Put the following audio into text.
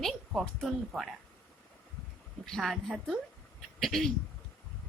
কর্তন করা। ঘ্রা ধাতুর।